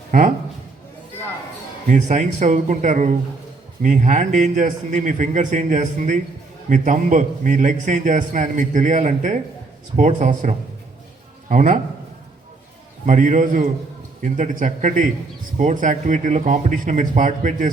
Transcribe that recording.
ఆ? మీరు సైన్స్ చదువుకుంటారు. మీ హ్యాండ్ ఏం చేస్తుంది, మీ ఫింగర్స్ ఏం చేస్తుంది, మీ తంబ్, మీ లెగ్స్ ఏం చేస్తున్నాయని మీకు తెలియాలంటే స్పోర్ట్స్ అవసరం, అవునా? మరి ఈరోజు ఇంతటి చక్కటి స్పోర్ట్స్ యాక్టివిటీలో కాంపిటీషన్లో మీరు పార్టిసిపేట్.